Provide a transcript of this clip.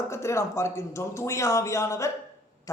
தொடக்கத்திலே நாம் பார்க்கின்றோம், தூய ஆவியானவர்.